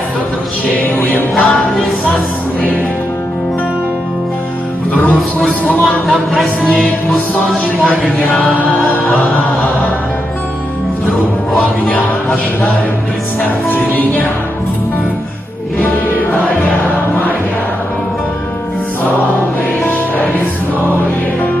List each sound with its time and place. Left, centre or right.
0.8 s music: left
1.3 s choir: centre
5.7 s speech: centre
7.6 s a man's voice: centre
13.7 s music: left